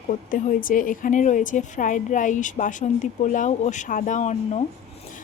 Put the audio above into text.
করতে হয়েছে। এখানে রয়েছে ফ্রাইড রাইস, বাসন্তী পোলাও ও সাদা অন্ন।